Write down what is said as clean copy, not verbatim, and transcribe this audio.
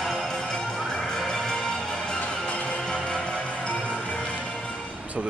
So